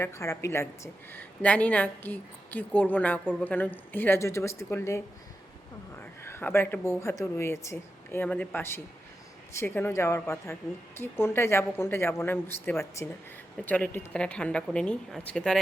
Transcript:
খারাপই লাগছে। জানি না কি কি করব না করব, কেন এরা জোরজবস্তি করলে। আর আবার একটা বৌভাতও রয়েছে এই আমাদের পাশেই, সেখানেও যাওয়ার কথা। কি কোনটায় যাব কোনটা যাব না আমি বুঝতে পারছি না। তো চলো একটু তারা ঠান্ডা করে নিই। আজকে তো আর।